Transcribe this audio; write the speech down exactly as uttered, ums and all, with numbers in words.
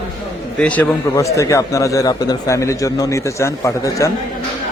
দেশ এবং প্রবাস থেকে আপনারা যারা আপনাদের ফ্যামিলির জন্য নিতে চান, পাঠাতে চান।